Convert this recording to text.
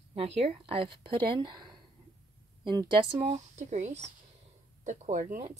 Now here I've put in decimal degrees the coordinates.